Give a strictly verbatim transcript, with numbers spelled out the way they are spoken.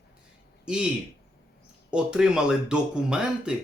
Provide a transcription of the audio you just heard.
І отримали документи.